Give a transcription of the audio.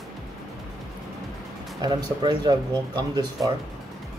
And I'm surprised I've come this far.